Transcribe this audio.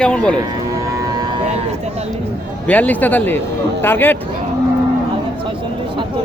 কেমন বলে? 42 43। টার্গেট? 46।